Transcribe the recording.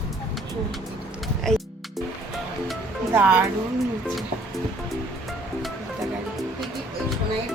এই দারুণ হচ্ছে।